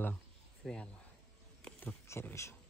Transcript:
দুঃখের বিষয়।